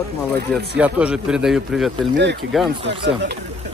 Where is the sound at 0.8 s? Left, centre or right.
Centre.